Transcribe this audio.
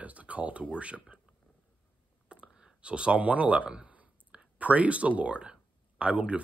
As the call to worship. So Psalm 111, praise the Lord. I will give